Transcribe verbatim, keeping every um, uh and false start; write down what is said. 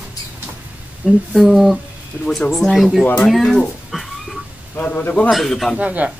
Untuk Jadi bocah gua suruh keluar aja selanjutnya. Dulu. Nah, bocah gua nggak ada di depan. Enggak.